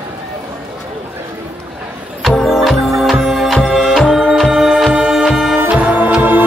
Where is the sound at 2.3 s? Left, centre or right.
Centre.